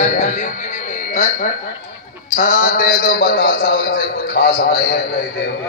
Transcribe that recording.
हाँ दे दो बतासा, वैसे कोई खास नहीं है, नहीं दे।